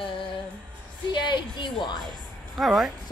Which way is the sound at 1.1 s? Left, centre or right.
Left.